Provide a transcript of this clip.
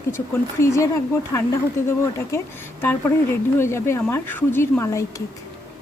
কিছুক্ষণ ফ্রিজে রাখবো, ঠান্ডা হতে দেবো ওটাকে। তারপরে রেডি হয়ে যাবে আমার সুজির মালাই কেক।